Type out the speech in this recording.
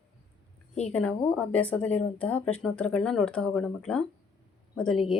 ಈಗ ನಾವು ಅಭ್ಯಾಸದಲ್ಲಿರುವಂತಹ ಪ್ರಶ್ನೋತ್ತರಗಳನ್ನ ನೋಡ್ತಾ ಹೋಗೋಣ ಮಕ್ಕಳ. ಮೊದಲಿಗೆ.